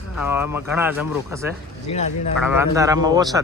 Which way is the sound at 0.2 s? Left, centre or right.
Centre.